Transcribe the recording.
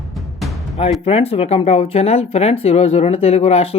Hi friends, welcome to our channel. Friends, ఈరోజు రెండు తెలుగు రాష్ట్రాల.